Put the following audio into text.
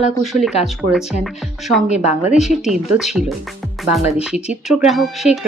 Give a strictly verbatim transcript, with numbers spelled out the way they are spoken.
কলাকুশলী কাজ করেছেন, সঙ্গে বাংলাদেশের টিম তো ছিলই। বাংলাদেশি চিত্রগ্রাহক শেখ।